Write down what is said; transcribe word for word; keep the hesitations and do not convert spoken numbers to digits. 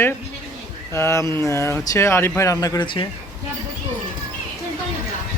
আম, হচ্ছে আরিফ ভাই রান্না করেছে।